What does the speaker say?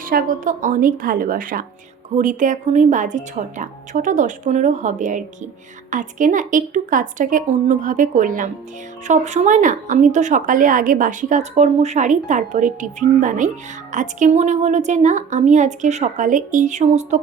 স্বাগত, অনেক ভালোবাসা। ঘড়িতে এখন ওই বাজে 6টা, 6টা 10-15 হবে আর কি। আজকে না একটু কাজটাকে অন্যভাবে করলাম। সব সময় না আমি তো সকালে আগে বাসি কাজকর্ম সারি, তারপরে টিফিন বানাই। আজকে মনে হলো যে না, আমি আজকে সকালে এই সমস্ত।